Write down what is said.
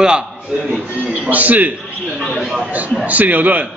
多少？4牛顿。